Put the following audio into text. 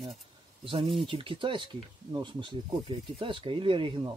Заменитель китайский, ну, в смысле копия китайская или оригинал.